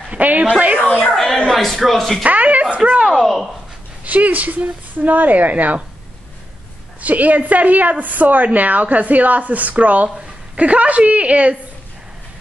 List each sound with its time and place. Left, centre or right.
0.1 s a woman's voice: right
1.1 s a sound: centre
1.5 s a man's voice: centre
2.2 s speech: right
3.2 s a man's voice: centre
4.0 s speech: right
7.0 s speech: right
10.0 s a woman's voice: right